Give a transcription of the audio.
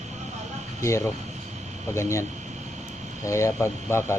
yero. Pag ganyan. Kaya pag bakal,